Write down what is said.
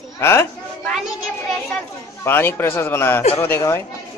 हाँ? पानी के प्रेशर से। पानी के प्रेशर से बनाया। करो देखो भाई।